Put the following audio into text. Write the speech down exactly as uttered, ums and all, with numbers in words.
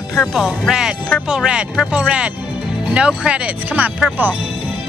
Purple, red, purple, red, purple, red. No credits. Come on, purple.